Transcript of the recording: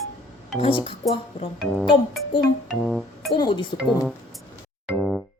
간식 갖고 와, 그럼. 껌, 꼼. 꼼 어디 있어, 꼼.